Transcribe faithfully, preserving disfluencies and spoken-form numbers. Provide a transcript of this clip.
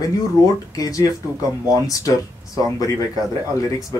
When you wrote K G F two ka Monster song ಬರಿಬೇಕಾದ್ರೆ, ಆ lyrics.